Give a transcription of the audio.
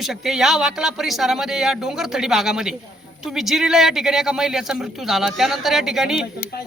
शकते. या वाकला परिसरामध्ये, या डोंगरथडी भागामध्ये तुम्ही जिरीला या ठिकाणी एका महिलेचा मृत्यू झाला. त्यानंतर या ठिकाणी.